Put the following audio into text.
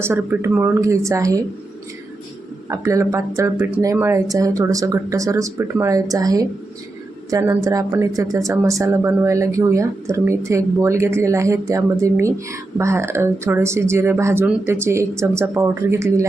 Sir पीठ मळून घ्यायचं आहे. आपल्याला पातळ पीठ नाही मळायचं आहे, थोडंसं घट्टसरच पीठ मळायचं आहे. त्यानंतर आपण इथे त्याचा मसाला बनवायला घेऊया. तर मी इथे एक बोल घेतलेला आहे, त्यामध्ये मी थोडेसे जिरे भाजून त्याचे 1 चमचा पावडर घेतलेली.